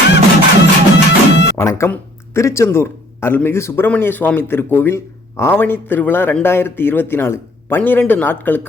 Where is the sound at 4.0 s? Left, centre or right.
Left.